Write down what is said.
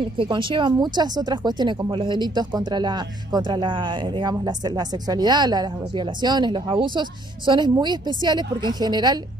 Que conllevan muchas otras cuestiones como los delitos contra la, digamos, la sexualidad, las violaciones, los abusos, son muy especiales porque en general.